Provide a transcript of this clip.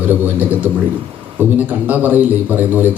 ഓരോ പോയിന്റൊക്കെ എത്തുമ്പോഴേക്കും. അപ്പോൾ പിന്നെ കണ്ടാൽ പറയില്ലേ ഈ പറയുന്ന പോലെ.